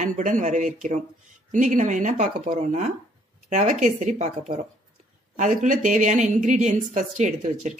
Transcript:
அன்புடன் வரவேற்கிறோம். இன்றைக்கி நம்ம என்ன பார்க்க போகிறோம்னா ரவை கேசரி பார்க்க போகிறோம். அதுக்குள்ளே தேவையான இன்க்ரீடியன்ட்ஸ் ஃபஸ்ட்டு எடுத்து வச்சுருக்கேன்.